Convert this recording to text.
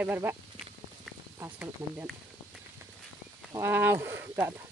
Driver-ba. Asol mandean. Wow.